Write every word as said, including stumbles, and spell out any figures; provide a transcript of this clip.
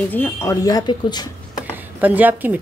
लीजिए। और यहाँ पे कुछ पंजाब की मिट्टी।